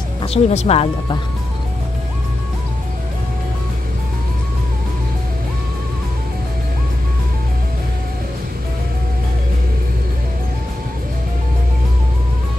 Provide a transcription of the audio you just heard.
Actually, mas maaga pa.